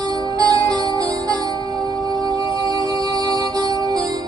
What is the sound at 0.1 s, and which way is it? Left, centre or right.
Music, right.